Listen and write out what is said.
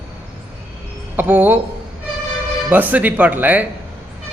அப்போது பஸ்ஸு நிப்பாட்டல.